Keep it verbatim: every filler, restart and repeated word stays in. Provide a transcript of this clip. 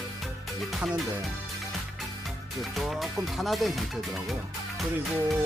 이게 타는데 조금 탄화된 상태더라고요. 그리고.